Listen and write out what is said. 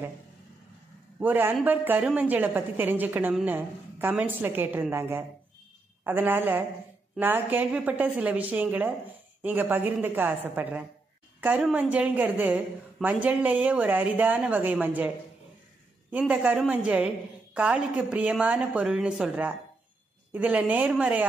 ஒரு அன்பர் கருமஞ்சளை பற்றி தெரிஞ்சுக்கணும்னு கமெண்ட்ஸில் கேட்டிருந்தாங்க. அதனால் நான் கேள்விப்பட்ட சில விஷயங்களை இங்கே பகிர்ந்துக்க ஆசைப்படுறேன். கருமஞ்சள்ங்கிறது மஞ்சள்லேயே ஒரு அரிதான வகை மஞ்சள். இந்த கருமஞ்சள் காளிக்கு பிரியமான பொருள்னு சொல்கிறா. இதில் நேர்மறை